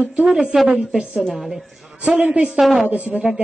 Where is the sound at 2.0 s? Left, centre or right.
Right.